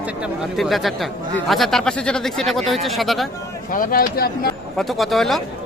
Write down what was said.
তিনটা চারটা। আচ্ছা, তার পাশে যেটা দেখছি এটা কত হয়েছে সাদাটা? সাদাটা হচ্ছে আপনার কত কত হলো?